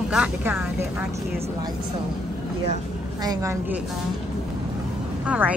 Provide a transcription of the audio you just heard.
Got the kind that my kids like, so yeah, I ain't gonna get none. All right.